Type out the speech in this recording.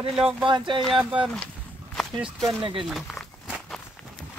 लोग पहुंचे यहाँ पर फीस्ट करने के लिए।